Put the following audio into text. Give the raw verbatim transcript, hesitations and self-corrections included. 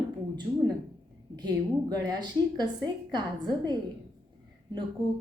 पूजून घेऊ गळ्याशी कसे काजवे. नको.